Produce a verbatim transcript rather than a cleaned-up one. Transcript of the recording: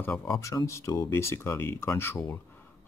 Of options to basically control.